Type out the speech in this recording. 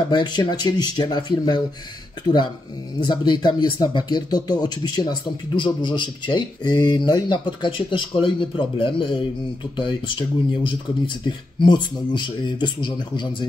Bo jak się nacięliście na firmę, która z update'ami jest na bakier, to oczywiście nastąpi dużo, dużo szybciej. No i napotkacie też kolejny problem. Tutaj szczególnie użytkownicy tych mocno już wysłużonych urządzeń.